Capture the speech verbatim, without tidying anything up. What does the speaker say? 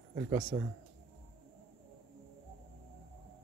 القصة.